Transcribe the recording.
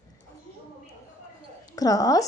Cross.